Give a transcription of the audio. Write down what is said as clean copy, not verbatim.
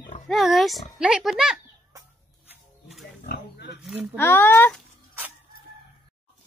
Na guys, lahi pud na. Ah.